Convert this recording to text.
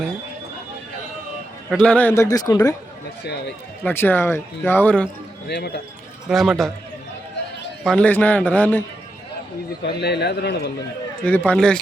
ఎట్లనా, ఎంతకు తీసుకుండ్రి? 1,50,000. 1,50,000. ఎవరు? రేమట. రామట. పనులు వేసినాయంటారా అన్ని? ఇది పనులు లేదు, రెండు పనులు. ఇది పనులు.